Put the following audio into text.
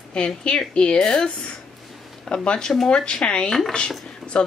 And here is a bunch of more change. So